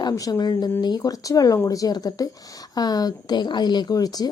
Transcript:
അംശങ്ങളുണ്ടെന്നുണ്ടെങ്കിൽ കുറച്ച് വെള്ളം കൂടി ചേർത്തിട്ട് അതിലേക്ക് ഒഴിച്ച്.